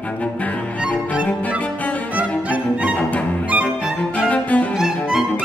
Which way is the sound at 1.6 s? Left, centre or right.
Left.